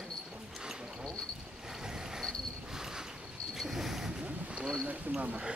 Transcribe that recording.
Go next to Mama.